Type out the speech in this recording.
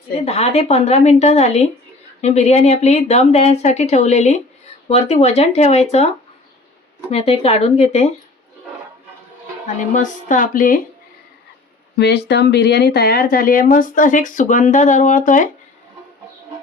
10 ते 15 मिनटं झाली. मी बिर्याणी आपली दम द्यायसाठी ठेवलेली. वरती वजन ठेवायचं. मी आता हे काढून घेते आणि मस्त आपली व्हेज दम बिर्याणी तयार झाली आहे. मस्त असे एक सुगंध दरवळतोय.